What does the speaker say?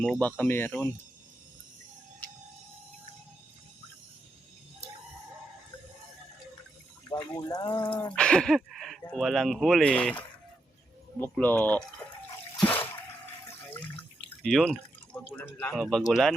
Mo baka meron. Bagulan. Walang huli. Buklo. Yun. Bagulan lang. Mga bagulan.